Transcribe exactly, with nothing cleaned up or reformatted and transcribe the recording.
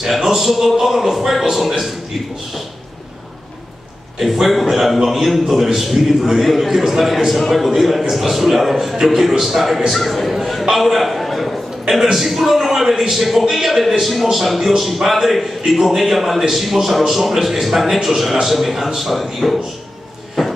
Sea, no solo todos los fuegos son destructivos. El fuego del avivamiento del Espíritu de Dios. Yo quiero estar en ese fuego. Dígale al que está a su lado, yo quiero estar en ese fuego. Ahora, el versículo nueve dice: con ella bendecimos al Dios y Padre, y con ella maldecimos a los hombres que están hechos a la semejanza de Dios.